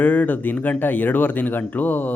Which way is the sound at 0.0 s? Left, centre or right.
Left.